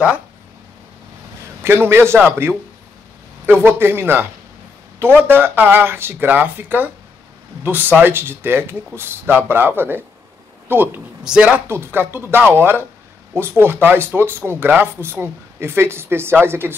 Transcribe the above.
Tá? Porque no mês de abril eu vou terminar toda a arte gráfica do site de técnicos da Brava, né? Tudo, zerar tudo, ficar tudo da hora. Os portais todos com gráficos, com efeitos especiais, aqueles.